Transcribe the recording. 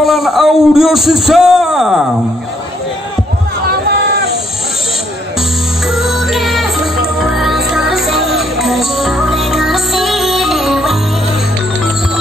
Audio System. Who cares what the world's gonna say? 'Cause you know they're gonna say it anyway.